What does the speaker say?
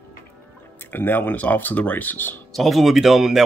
And that one is off to the races. So hopefully we'll be done with that